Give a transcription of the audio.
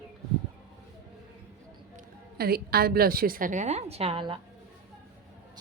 అది బ్లౌజ్ చూసారు కదా, చాలా.